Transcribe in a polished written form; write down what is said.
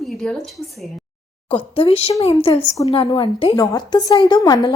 వీడియోలో చూసేయండి. కొత్త విషయం ఏం తెలుసుకున్నాను అంటే, నార్త్ సైడ్ మన